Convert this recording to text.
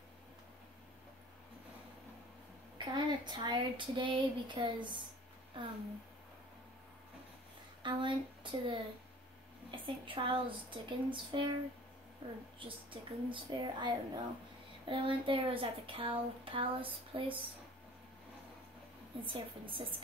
Kind of tired today because I went to the, I think, Charles Dickens Fair, or just Dickens Fair, I don't know. But I went there, it was at the Cow Palace place in San Francisco.